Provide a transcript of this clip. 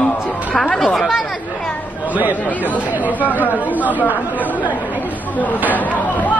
Taco。我们也。